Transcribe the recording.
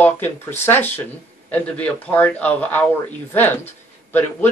Walk in procession and to be a part of our event, but it would.